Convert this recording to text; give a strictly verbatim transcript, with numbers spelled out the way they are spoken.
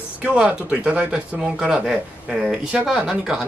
今日はちょっといただいた質問からで、えー、医者が何か